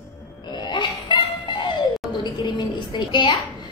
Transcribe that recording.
Untuk dikirimin istri. Oke ya.